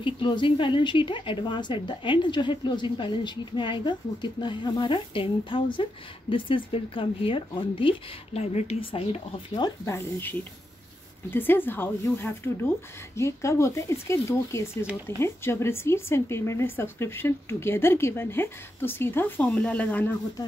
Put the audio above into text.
कि closing balance sheet है, advance at the end जो है closing balance sheet में आएगा, वो कितना है हमारा 10,000। This is will come here on the liability side of your balance sheet. This is how you have to do. ये कब होता है, इसके दो केसेस होते हैं। जब receipts and payment में subscription together given है तो सीधा फॉर्मूला लगाना होता है।